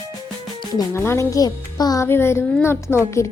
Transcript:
ഞങ്ങളാണെങ്കിൽ എപ്പോൾ ആവി വരും എന്നോർത്ത് നോക്കിയിരിക്കും.